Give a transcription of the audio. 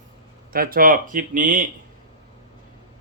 ถ้าชอบคลิปนี้